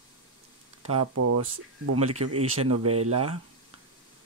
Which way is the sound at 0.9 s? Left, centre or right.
Right.